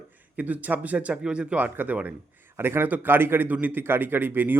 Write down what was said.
কিন্তু 26,000 চাকরি হয়েছে, কেউ আটকাতে পারেনি। আর এখানে তো কারি কারি দুর্নীতি, কারি কারি বেনিয়ম।